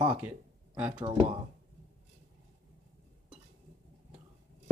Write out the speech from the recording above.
Pocket after a while.